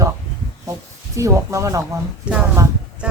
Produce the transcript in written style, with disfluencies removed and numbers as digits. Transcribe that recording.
ออก646เนาะมันออกมา46มา จ้า